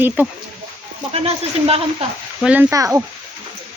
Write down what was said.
Dito. Baka nasa simbahan pa. Walang tao.